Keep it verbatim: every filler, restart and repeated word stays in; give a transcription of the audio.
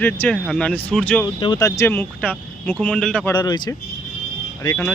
যে মানে সূর্য দেবতার যে মুখটা, মুখমণ্ডলটা করা রয়েছে। আর এখানে।